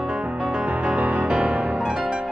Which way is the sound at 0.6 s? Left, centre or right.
Right.